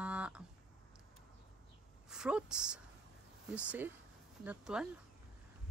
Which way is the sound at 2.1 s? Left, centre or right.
Centre.